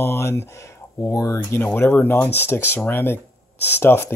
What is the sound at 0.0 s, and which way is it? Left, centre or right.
Speech, left.